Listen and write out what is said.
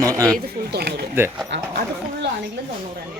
ഇത് ഫുൾ 90. ഇത്. അത് ഫുള്ളാണെങ്കിലും 90 തന്നെയാണ്.